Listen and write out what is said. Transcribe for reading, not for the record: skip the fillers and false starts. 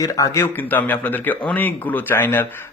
এর আগেও কিন্তু আমি আপনাদেরকে অনেকগুলো চায়নার